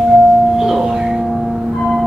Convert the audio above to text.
Floor.